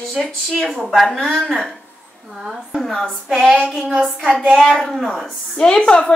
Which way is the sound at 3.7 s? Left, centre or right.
Centre.